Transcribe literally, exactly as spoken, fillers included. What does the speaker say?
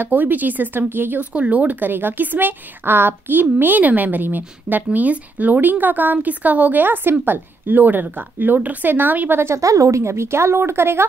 कोई भी चीज सिस्टम की है, ये उसको लोड करेगा किसमें, आपकी मेन मेमोरी में। That means loading का काम किसका हो गया, सिंपल लोडर का। लोडर से नाम ही पता चलता है लोडिंग, अभी क्या लोड करेगा,